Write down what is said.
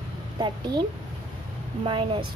13 minus.